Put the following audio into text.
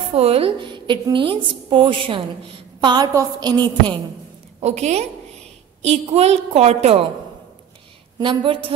Full, it means portion, part of anything. Okay. Equal quarter. Number